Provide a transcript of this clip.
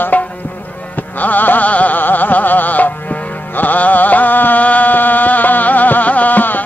(no speech)